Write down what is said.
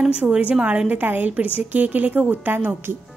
സൂരജ് മാളുവിന്റെ തലയിൽ പിടിച്ച് കേക്കിലേക്ക് കുത്താൻ നോക്കി.